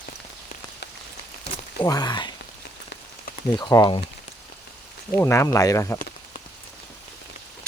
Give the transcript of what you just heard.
ว้าย มีคลอง โอ้ น้ำไหลแล้วครับ